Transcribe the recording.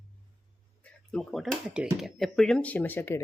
നമുക്കങ്ങോട്ട് മാറ്റി വയ്ക്കാം. എപ്പോഴും ശീമച്ചക്ക.